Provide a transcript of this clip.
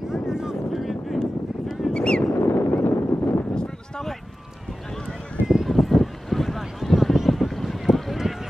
Gustavo.